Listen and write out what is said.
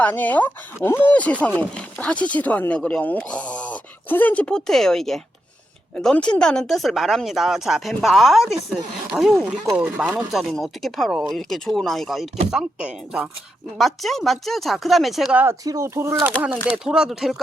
아니에요? 어머 세상에, 빠지지도 않네. 그래요. 9cm 포트예요 이게. 넘친다는 뜻을 말합니다. 자, 벤바디스. 아유, 우리 거 10,000원짜리는 어떻게 팔어? 이렇게 좋은 아이가 이렇게 싼게. 자, 맞죠? 맞죠? 자, 그 다음에 제가 뒤로 돌으려고 하는데 돌아도 될까요?